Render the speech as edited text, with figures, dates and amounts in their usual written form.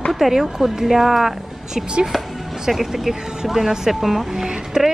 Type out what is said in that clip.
Таку тарілку для чіпсів, всяких таких сюди насипемо. Три.